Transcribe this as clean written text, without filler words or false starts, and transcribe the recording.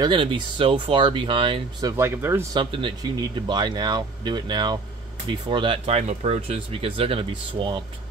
They're going to be so far behind. So if there's something that you need to buy now, do it now before that time approaches, because they're going to be swamped.